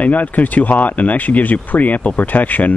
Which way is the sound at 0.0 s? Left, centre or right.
Left.